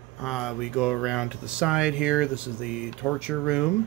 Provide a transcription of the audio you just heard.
We go around to the side here. This is the torture room.